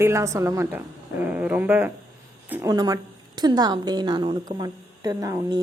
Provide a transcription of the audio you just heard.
அப்படிலாம் சொல்ல மாட்டேன். ரொம்ப உன்னை மட்டும்தான், அப்படியே நான் உனக்கு மட்டும்தான், நீ.